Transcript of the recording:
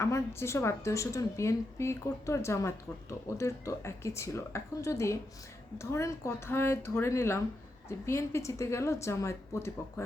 আমার যেসব আত্মীয় স্বজন বিএনপি করতো আর জামায়াত করতো, ওদের তো একই ছিল। এখন যদি ধরেন কথায় ধরে নিলাম যে বিএনপি জিতে গেল, জামায়াত প্রতিপক্ষ।